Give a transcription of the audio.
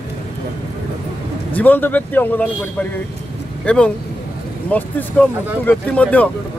ଜୀବନ୍ତ ବ୍ୟକ୍ତି ଅଙ୍ଗଦାନ କରିପାରିବେ ଏବଂ ମସ୍ତିଷ୍କ ମୃତ୍ୟୁ ବ୍ୟକ୍ତି ମଧ୍ୟ।